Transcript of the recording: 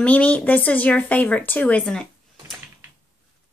Mimi, this is your favorite too, isn't it?